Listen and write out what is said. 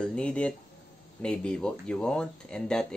Need it, maybe you won't, and that